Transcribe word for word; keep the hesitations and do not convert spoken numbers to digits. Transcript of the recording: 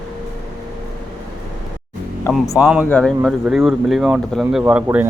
நம்ம ஃபார்முக்கு அதே மாதிரி வெளியூர், வெளி மாவட்டத்துலேருந்து வரக்கூடிய.